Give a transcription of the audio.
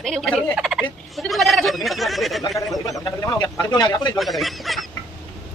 नहीं।